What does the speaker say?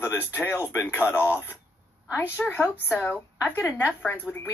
That his tail's been cut off. I sure hope so. I've got enough friends with